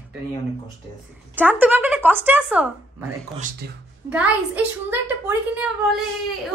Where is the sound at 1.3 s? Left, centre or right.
Centre.